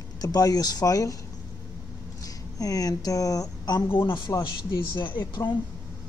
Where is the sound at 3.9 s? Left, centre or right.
Left.